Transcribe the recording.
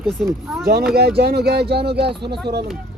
Kesin. Cano gel, Cano gel, Cano gel, sonra soralım.